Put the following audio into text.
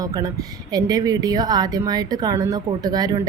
നോക്കണം. എന്റെ വീഡിയോ ആദ്യമായിട്ട് കാണുന്ന കൂട്ടുകാരുണ്ടെങ്കിൽ.